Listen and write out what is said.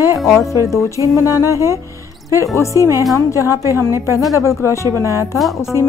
है और फिर 2 चेन बनाना है। फिर उसी में हम जहाँ पे हमने पहला डबल क्रोशे बनाया था उसी में।